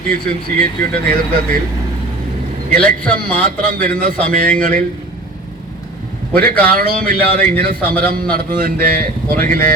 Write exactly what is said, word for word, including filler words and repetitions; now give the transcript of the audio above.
ടിസും C I ടിയുടെ നേതൃത്വത്തിൽ election മാത്രം വരുന്ന സമയങ്ങളിൽ ഒരു കാരണവുമില്ലാതെ ഇങ്ങനെ സമരം നടത്തുന്നതിന്റെ പുറകിലെ.